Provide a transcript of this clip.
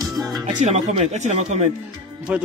Athini ama-comment, athini ama-comment?